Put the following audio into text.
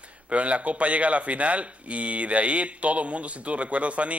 Pero en la Copa llega a la final y de ahí todo mundo, si tú recuerdas, Fanny,